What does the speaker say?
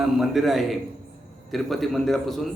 मंदिर आहे, तिरुपती मंदिरापासून.